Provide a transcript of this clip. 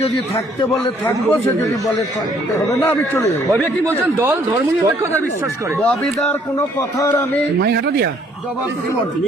যদি থাকতে বলে থাকবো, সে যদি বলে থাকতে হবে না, আমি চলে যাবো। ববি কি বলছেন দল ধর্মনিরপেক্ষতা বিশ্বাস করে। ববিদার কোনো কথার আমি জবাব দিব না।